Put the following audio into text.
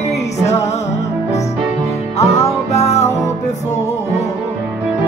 Jesus, I'll bow before.